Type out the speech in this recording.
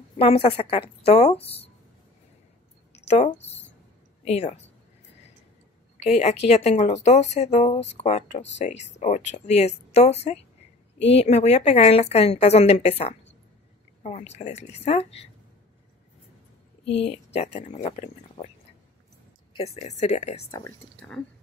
Vamos a sacar 2, 2 y 2. Okay, aquí ya tengo los 12, 2, 4, 6, 8, 10, 12. Y me voy a pegar en las cadenitas donde empezamos. Lo vamos a deslizar. Y ya tenemos la primera vuelta, que sería esta vueltita, ¿eh?